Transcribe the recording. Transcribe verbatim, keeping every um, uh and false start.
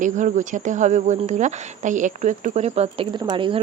ঘর গোছাতে হবে বন্ধুরা, তাই একটু একটু করে প্রত্যেকদিন বাড়িঘর।